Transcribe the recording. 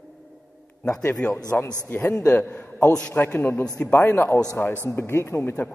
Nach der wir sonst die Hände ausstrecken und uns die Beine ausreißen, Begegnung mit der